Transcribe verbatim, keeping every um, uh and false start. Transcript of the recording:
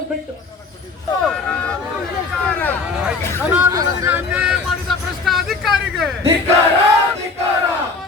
ಬಿಟ್ಟು ಕಲಾವಿದರಿಗೆ ಅನ್ಯಾಯ ಮಾಡಿದ ಭ್ರಷ್ಟ ಅಧಿಕಾರಿಗೆ. ಧಿಕ್ಕಾರ.